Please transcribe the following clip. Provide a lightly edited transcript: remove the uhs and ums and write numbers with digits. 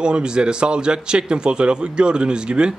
Onu bizlere sağlayacak. Çektim fotoğrafı, gördüğünüz gibi.